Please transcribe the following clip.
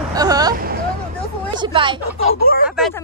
Aham. Ai, meu Deus, pai. Eu tô gordo. Aperta.